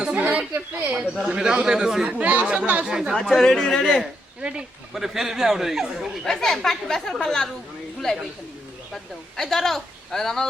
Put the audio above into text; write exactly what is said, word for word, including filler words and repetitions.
আচ্ছা, ready ready. Ready. মানে ফেরে বিয়া উঠে গেছে। ওইসে বাটি বাসার পাল্লা আরু গুলাই বইখালি বাদ দাও। এই ধরো।